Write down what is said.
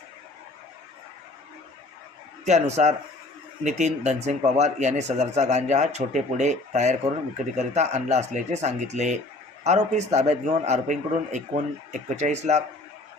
त्यानुसार नितीन धनसिंग पवार याने सदरचा गांजा हा छोटे पुडे तयार करून विक्रीकरिता आणला असल्याचे सांगितले. आरोपीस ताब्यात घेऊन आरोपींकडून एकूण 41 लाख.